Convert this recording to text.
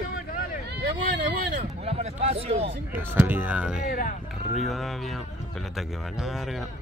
Es buena, es buena. La salida de Rivadavia, la pelota que va larga.